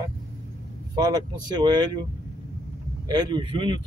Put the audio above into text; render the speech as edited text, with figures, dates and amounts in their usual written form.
Fala com seu Hélio, Hélio Júnior.